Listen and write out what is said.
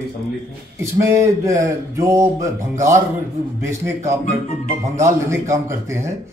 सम्मिलित हैं। इसमें जो भंगार बेचने का काम, भंगार लेने का काम करते हैं।